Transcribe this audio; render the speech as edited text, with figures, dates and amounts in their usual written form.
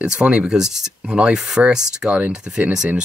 It's funny because when I first got into the fitness industry,